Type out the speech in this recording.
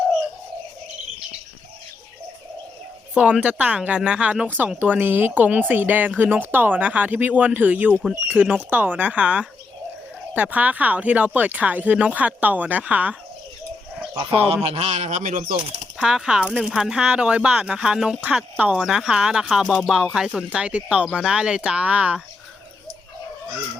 ฟอร์มจะต่างกันนะคะ นกสองตัวนี้กรงสีแดงคือนกต่อนะคะ ที่พี่อ้วนถืออยู่คือนกต่อนะคะ แต่ผ้าขาวที่เราเปิดขายคือนกหัดต่อนะคะ ปลาขาว1,500นะครับ ไม่รวมส่ง ผ้าขาว 1,500 บาทนะคะ นกขัดต่อนะคะ ราคาเบาๆ ใครสนใจติดต่อมาได้เลยจ้า